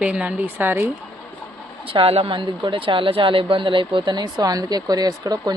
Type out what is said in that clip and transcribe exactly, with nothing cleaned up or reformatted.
అయిపోయిందండి ఈసారి. చాలా మందికి కూడా చాలా చాలా ఇబ్బందులు అయిపోతున్నాయి. సో అందుకే కొరియర్స్ కూడా కొంచెం.